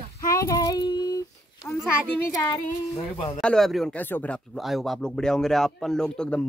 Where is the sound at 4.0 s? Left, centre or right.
Left.